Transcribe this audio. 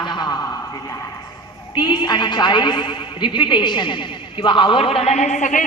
10, relax. 30 आणि 40 repetition किंवा आवर्तन हे सगळे.